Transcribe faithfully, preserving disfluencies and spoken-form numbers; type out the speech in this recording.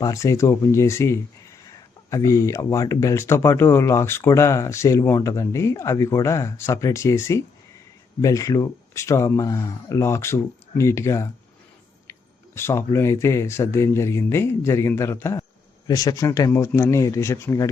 Parts అయితే open చేసి అవి వాటి బెల్ట్స్తో పాటు లాక్స్ కూడా సేల్ బాగుంటుందండి. అవి కూడా సపరేట్ చేసి బెల్ట్లు స్టా మన లాక్స్ నీట్గా షాప్లో అయితే సర్దేయడం జరిగింది. జరిగిన తర్వాత రిసెప్షన్ టైం అవుతుందని రిసెప్షన్ కాడికి.